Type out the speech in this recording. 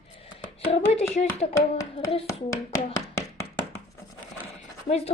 Зробити щось такого рисунку. Ми з